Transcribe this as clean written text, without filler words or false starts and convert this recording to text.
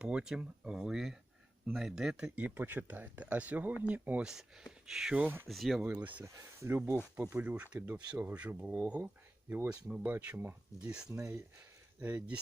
Потім ви знайдете і почитаєте. А сьогодні ось що з'явилося. Любов Попелюшки до всього живого. І ось ми бачимо Дісней.